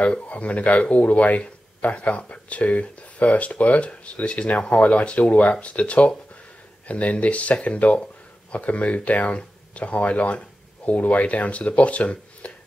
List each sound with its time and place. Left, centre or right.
0.0 s speech: left